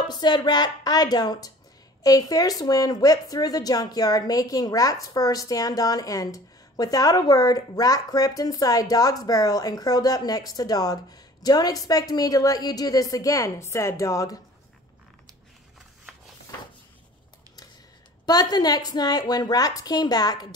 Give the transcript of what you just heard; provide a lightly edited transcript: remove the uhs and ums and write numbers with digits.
Said Rat, I don't. A fierce wind whipped through the junkyard, making Rat's fur stand on end. Without a word, Rat crept inside Dog's barrel and curled up next to Dog. Don't expect me to let you do this again, said Dog. But the next night, when Rat came back,